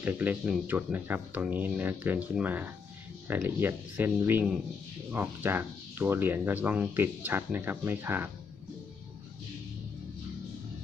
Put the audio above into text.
เล็กๆ1จุดนะครับ ตรงนี้เนื้อเกินขึ้นมา รายละเอียดเส้นวิ่งออกจากตัวเหรียญก็ต้องติดชัดนะครับ ไม่ขาด